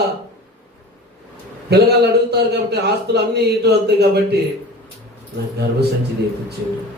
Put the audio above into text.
పిల్లగాళ్ళు అడుగుతారు కాబట్టి ఆస్తులు అన్నీ ఇటు వస్తాయి కాబట్టి నా గర్భసంచి తీపించిండు.